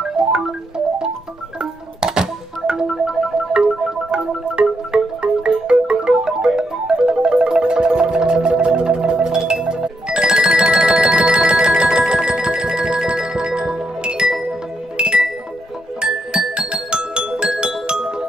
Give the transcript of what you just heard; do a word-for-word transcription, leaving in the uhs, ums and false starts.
(no speech)